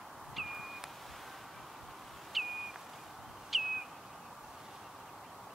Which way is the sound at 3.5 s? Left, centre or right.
Centre.